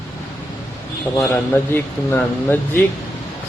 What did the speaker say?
તમારા નજીકના નજીક.